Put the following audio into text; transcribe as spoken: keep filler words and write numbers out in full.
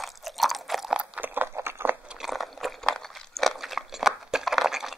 (no speech)